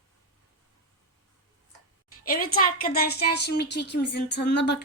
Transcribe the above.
Evet arkadaşlar, şimdi kekimizin tadına bak.